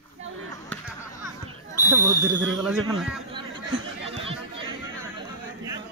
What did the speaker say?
ବହୁତ ଧୀରେ ଧୀରେ ଗଲା ଯେ ନା।